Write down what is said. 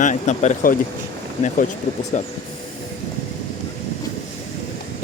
Навіть на переході не хоче пропускати.